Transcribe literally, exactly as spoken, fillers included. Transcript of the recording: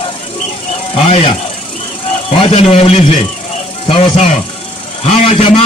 Haya, wacha niwaulize sawa sawa, hawa jamaa.